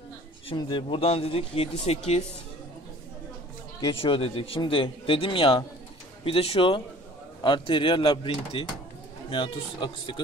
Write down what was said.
Şimdi buradan dedik 7-8 geçiyor dedik. Şimdi dedim ya, bir de şu arteria labyrinthi meatus acusticus.